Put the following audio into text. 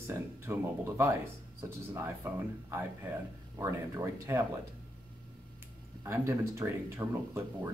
Sent to a mobile device, such as an iPhone, iPad, or an Android tablet. I'm demonstrating Terminal Clipboard.